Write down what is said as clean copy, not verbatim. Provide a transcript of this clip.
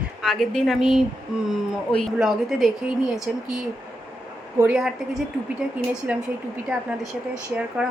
আগের দিন আমি ওই ব্লগেতে দেখেই নিয়েছেন কি গড়িয়াহাট থেকে যে টুপিটা কিনেছিলাম, সেই টুপিটা আপনাদের সাথে শেয়ার করা।